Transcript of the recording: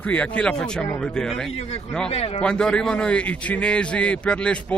Qui a chi la facciamo vedere? No? Quando arrivano i cinesi per l'Expo.